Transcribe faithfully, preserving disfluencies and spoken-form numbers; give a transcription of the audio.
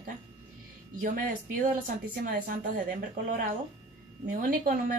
Yo me despido de la Santísima de Santas de Denver, Colorado. Mi único número.